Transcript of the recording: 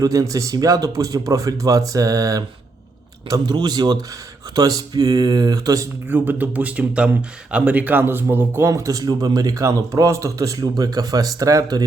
1 — це сім'я, допустим, профіль 2 — це там друзі, от хтось любить, допустим, там американо з молоком, хтось любить американо просто, хтось любить кафе стретто.